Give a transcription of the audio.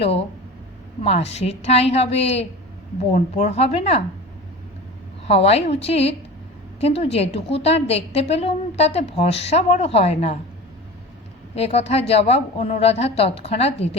মাসির ঠাঁই হবে, বোনপোর হবে না? হওয়াই উচিত, কিন্তু যেটুকু তার দেখতে পেলুম তাতে ভরসা বড় হয় না। এ কথার জবাব অনুরাধা তৎক্ষণাৎ দিতে।